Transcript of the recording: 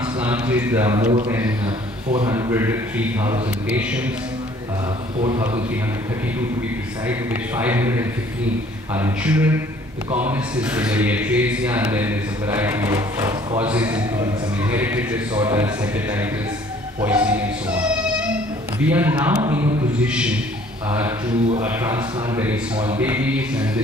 Transplanted more than 403,000 patients, 4,332 to be precise, of which 515 are in children. The commonest is biliary atresia, and then there's a variety of causes, including some inherited disorders, hepatitis, poisoning, and so on. We are now in a position to transplant very small babies, and this